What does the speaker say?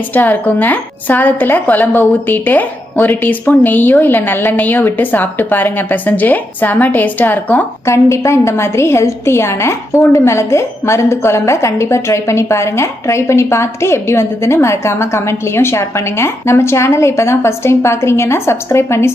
டேஸ்டா இருக்குங்க. சாதத்துல குழம்ப ஊத்திட்டு ஒரு டீஸ்பூன் நெய்யோ இல்ல நல்லெண்ணெய்யோ விட்டு சாப்பிட்டு பாருங்க. பிசைஞ்சு செம டேஸ்டா இருக்கும். கண்டிப்பா இந்த மாதிரி ஹெல்த்தியான பூண்டு மிளகு மருந்து குழம்ப கண்டிப்பா ட்ரை பண்ணி பாருங்க. ட்ரை பண்ணி பார்த்துட்டு எப்படி வந்ததுன்னு மறக்காம கமெண்ட்லயும் ஷேர் பண்ணுங்க. நம்ம சேனலை இப்பதான் ஃபர்ஸ்ட் டைம் பாக்குறீங்கன்னா சப்ஸ்கிரைப் பண்ணி.